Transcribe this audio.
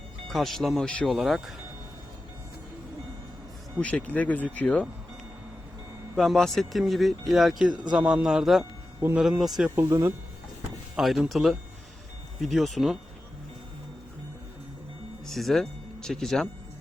Karşılama ışığı olarak bu şekilde gözüküyor. Ben bahsettiğim gibi ileriki zamanlarda bunların nasıl yapıldığının ayrıntılı videosunu size çekeceğim.